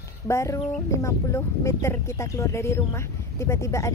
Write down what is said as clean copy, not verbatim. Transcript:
Baru 50 meter kita keluar dari rumah, tiba-tiba ada.